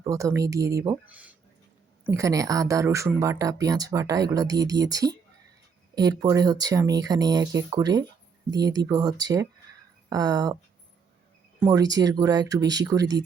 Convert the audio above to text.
প্রথমেই দিয়ে দিব। এখানে আদা, রসুন বাটা, পেঁয়াজ বাটা এগুলো দিয়ে দিয়েছি। এরপরে হচ্ছে আমি এখানে এক এক করে দিয়ে দিব হচ্ছে মরিচের গুঁড়া একটু বেশি করে দিতে।